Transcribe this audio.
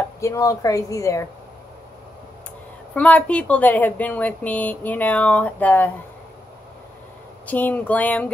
Getting a little crazy there. For my people that have been with me, you know, the Team Glamgo